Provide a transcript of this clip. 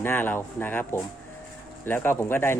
หน้าเรานะครับผม แล้วก็ผมก็ได้